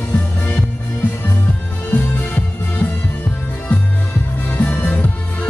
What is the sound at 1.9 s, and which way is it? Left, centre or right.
Music, left.